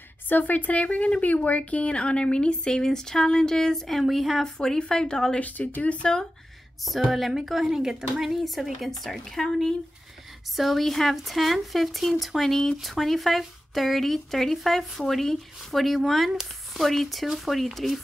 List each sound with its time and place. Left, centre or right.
0.3 s a woman's voice: left; by 4.5 s centre
4.6 s a woman's voice: centre
5.4 s speech: left
6.8 s speech: centre